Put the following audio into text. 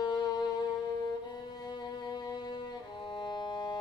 (no speech)